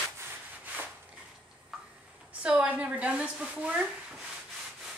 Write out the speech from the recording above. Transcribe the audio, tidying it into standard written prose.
So I've never done this before.